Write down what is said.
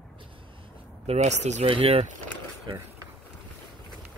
The rest is right here. Here.